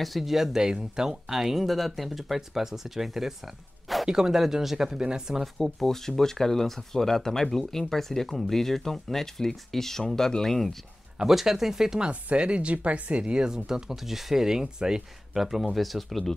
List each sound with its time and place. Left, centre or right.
0.0 s speech: centre
5.4 s speech: centre
11.2 s speech: centre
12.1 s speech: right; by 16.3 s centre